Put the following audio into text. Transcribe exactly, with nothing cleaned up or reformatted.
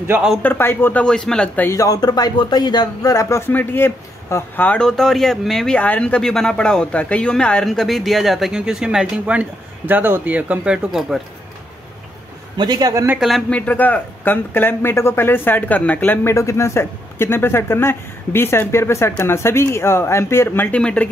जो outer pipe होता है वो इसमें लगता है। ये जो आउटर पाइप होता है ये ज़्यादातर अप्रोक्सीमेट ये हार्ड होता है और ये मे भी आयरन का भी बना पड़ा होता है। कईयों में आयरन का भी दिया जाता है क्योंकि उसकी मेल्टिंग पॉइंट ज़्यादा होती है compare to copper. मुझे क्या करना है, क्लैंप मीटर का कम क्लैंप मीटर को पहले सेट करना है। क्लैंप मीटर कितने कितने पे सेट करना है, बीस एम्पियर पे सेट करना है। सभी एम्पियर मल्टीमीटर।